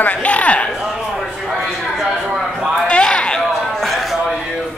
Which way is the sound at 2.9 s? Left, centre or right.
Left.